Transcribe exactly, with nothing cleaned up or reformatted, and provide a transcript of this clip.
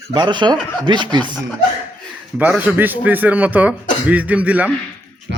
বারোশো বিশ পিস, বারোশো বিশ পিসের মতো বিশ ডিম দিলাম।